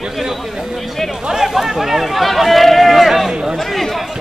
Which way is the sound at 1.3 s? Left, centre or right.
Centre.